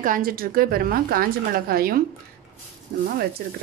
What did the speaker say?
காஞ்சிட்ருக்கு. இப்போ நம்ம காஞ்ச மிளகாயும் நம்ம வச்சுருக்கிற.